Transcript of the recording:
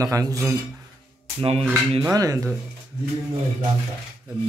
Bunaqangi uzun nomini bilmayman endi. Дневной lampa.